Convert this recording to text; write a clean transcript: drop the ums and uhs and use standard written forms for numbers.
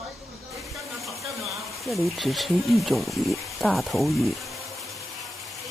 这里只吃一种鱼——大头鱼。